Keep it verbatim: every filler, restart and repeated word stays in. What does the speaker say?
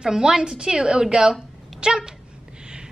From one to two, it would go jump.